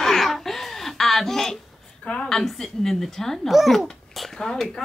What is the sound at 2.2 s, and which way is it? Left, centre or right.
Speech, centre.